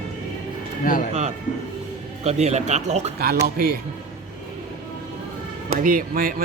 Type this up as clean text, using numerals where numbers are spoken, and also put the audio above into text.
นี่อะไร พลาดก็นี่แหละการ์ดล็อก การล็อกพี่ ไม่พี่ไม่